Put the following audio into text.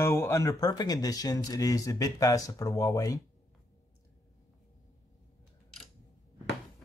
So under perfect conditions, it is a bit faster for the Huawei.